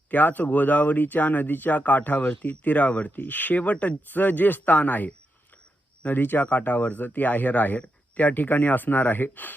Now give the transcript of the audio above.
त्याच गोदावरीच्या नदीच्या काठावरती, तीरावरती शेवटचं जे स्थान आहे नदीच्या काठावरचं ते आहे राहेर, त्या ठिकाणी असणार आहे.